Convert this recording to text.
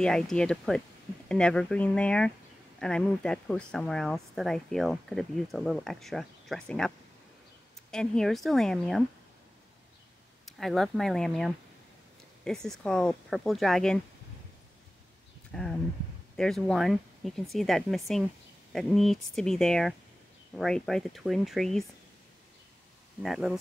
The idea to put an evergreen there, and I moved that post somewhere else that I feel could have used a little extra dressing up. And here's the lamium. I love my lamium. This is called Purple Dragon. There's one. You can see that missing, that needs to be there, right by the twin trees. And that little